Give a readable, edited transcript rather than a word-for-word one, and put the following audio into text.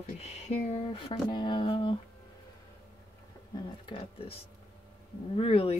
Over here for now. And I've got this really